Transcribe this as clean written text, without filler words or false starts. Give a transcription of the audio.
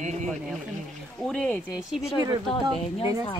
거네요. 그럼 올해 이제 11월부터 내년